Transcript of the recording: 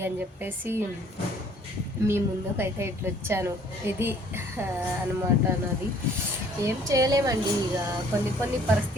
అని చెప్పేసి మీ ముందుకైతే ఇట్లా వచ్చాను. ఇది అనమాట నాది. ఏం చేయలేమండి, ఇక కొన్ని కొన్ని పరిస్థితులు.